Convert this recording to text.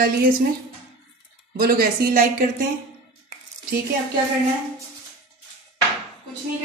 डाली है इसमें, वो लोग ऐसे ही लाइक करते हैं, ठीक है। अब क्या करना है, कुछ नहीं।